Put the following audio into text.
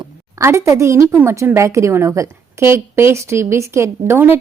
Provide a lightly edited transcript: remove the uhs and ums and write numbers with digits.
அடுத்தது இனிப்பு மற்றும் பேக்கரி உணவுகள். Cake, pastry, biscuit, donut.